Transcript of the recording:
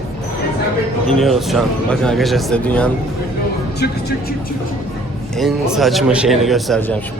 İniyoruz şu an. Bakın arkadaşlar, size dünyanın en saçma şeyini göstereceğim şimdi.